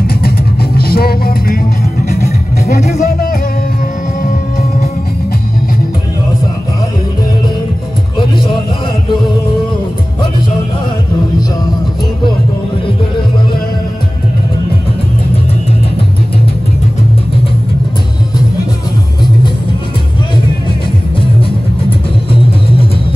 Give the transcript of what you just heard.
Ṣọwọ́ mi, Mojísọ́lá o. Ọ̀sàkà eléré, Oníṣọ̀lá lò, Oníṣọ̀lá lò ìṣà fún gbogbo eléré wẹ́wẹ́.